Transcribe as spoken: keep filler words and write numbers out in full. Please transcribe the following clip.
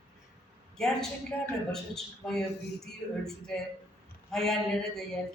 Gerçeklerle başa çıkmayı bildiği ölçüde hayallere de yelken.